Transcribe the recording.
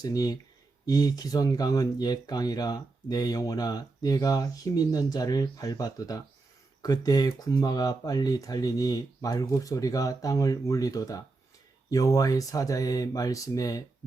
이 기손강은 옛 강이라. 내 영혼아, 내가 힘 있는 자를 밟았도다. 그때 군마가 빨리 달리니 말굽 소리가 땅을 울리도다. 여호와의 사자의 말씀에.